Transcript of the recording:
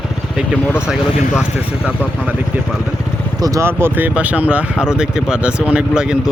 একটি মোটর সাইকেলও কিন্তু আসতেছে, তা তো আপনারা দেখতে পারলেন। তো যাওয়ার পথে এই পাশে আমরা আরও দেখতে পারতেছি অনেকগুলা কিন্তু।